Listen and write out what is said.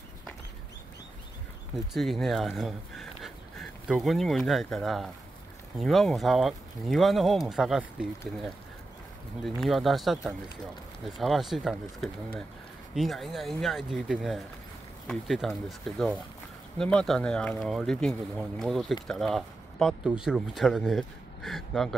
で、次ね、どこにもいないから、庭の方も探すって言ってね、で、庭出しちゃったんですよ。で、探してたんですけどね、いないいないいないって言ってね、言ってたんですけど、で、またね、リビングの方に戻ってきたら、パッと後ろ見たらね、なんか